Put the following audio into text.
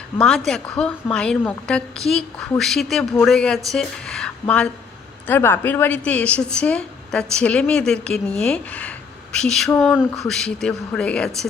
মা দেখো, মায়ের মুখটা কি খুশিতে ভরে গেছে। মা তার বাপের বাড়িতে এসেছে তার ছেলে মেয়েদেরকে নিয়ে, ভীষণ খুশিতে ভরে গেছে।